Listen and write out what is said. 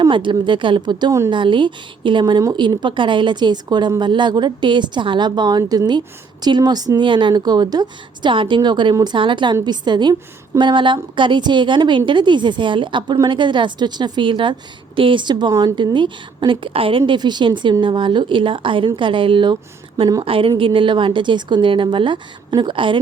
మధ్య మధ్య కలుపుతూ ఉండాలి. ఇలా మనము ఇనుప కడాయిలో చేసుకోవడం వల్ల కూడా టేస్ట్ చాలా బాగుంటుంది. చిలుము వస్తుంది అని అనుకోవద్దు. స్టార్టింగ్లో ఒక 2-3 సార్లు అట్లా అనిపిస్తుంది. మనం అలా కర్రీ చేయగానే వెంటనే తీసేసేయాలి. అప్పుడు మనకి అది రస్ట్ వచ్చిన ఫీల్ రాదు, టేస్ట్ బాగుంటుంది. మనకి ఐరన్ డెఫిషియన్సీ ఉన్న వాళ్ళు ఇలా ఐరన్ కడాయిల్లో మనము ఐరన్ గిన్నెల్లో వంట చేసుకుని తినడం వల్ల మనకు ఐరన్.